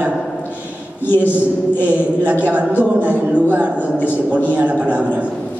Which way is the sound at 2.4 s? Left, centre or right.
Right.